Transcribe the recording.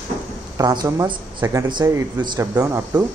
Transformers secondary side it will step down up to